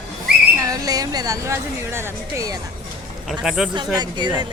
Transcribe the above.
నా వల్ల ఏం లేదు, అల్లు అర్జున్ చూడాలి అంతే ఇయ్యాల. అక్కడ కట్అవుట్ చూస్తే.